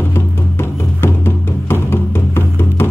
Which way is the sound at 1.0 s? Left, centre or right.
Left.